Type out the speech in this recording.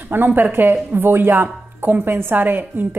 Ma non perché voglia compensare.